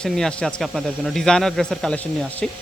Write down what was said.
নিয়ে আসছি আজকে আপনাদের জন্য, ডিজাইনার ড্রেসের কালেকশন নিয়ে আসছি।